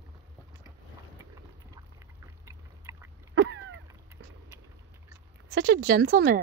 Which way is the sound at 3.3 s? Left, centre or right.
Right.